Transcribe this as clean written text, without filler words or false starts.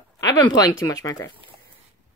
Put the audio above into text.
I've been playing too much Minecraft.